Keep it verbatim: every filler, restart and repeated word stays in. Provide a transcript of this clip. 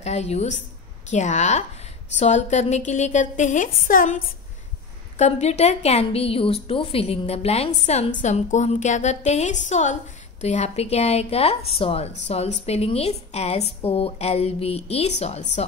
का यूज क्या सॉल्व करने के लिए करते हैं? Sums. Computer can be use to filling the blank sum. Sum को हम क्या करते हैं? सॉल्व। तो यहाँ पे क्या आएगा? Solve. Solve spelling is S O L V E, solve.